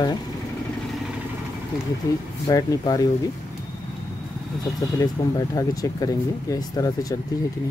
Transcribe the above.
है तो घेती बैठ नहीं पा रही होगी। तो सबसे पहले इसको हम बैठा के चेक करेंगे कि इस तरह से चलती है कि नहीं।